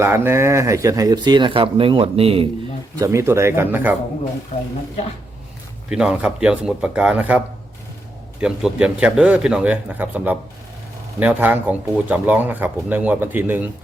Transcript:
หลานนะให้เขียนให้ FC นะครับ ในงวดนี้จะมีตัวใดกันนะครับ สองรองใครนะจ๊ะ พี่น้องครับเตรียมสมุดปากกานะครับ เตรียมจดเตรียมแคปเด้อพี่น้องเอ้ยนะครับสำหรับแนวทางของปูจำลองนะครับ ผมในงวดวันที่1